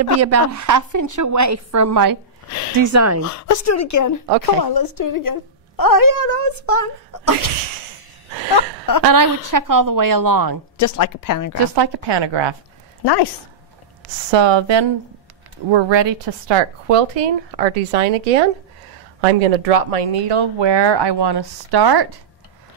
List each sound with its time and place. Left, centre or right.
0.2 s a woman's voice: right
3.3 s a woman's voice: left
8.5 s a woman's voice: left
9.0 s a woman's voice: right
10.8 s a woman's voice: left
11.7 s speech: right
13.0 s speech: left
14.3 s speech: right